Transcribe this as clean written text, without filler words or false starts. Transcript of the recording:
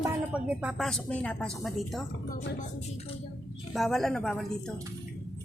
Paano pag may papasok, may napasok ba dito? Bawal ba hindi po yan? Bawal ano, bawal dito?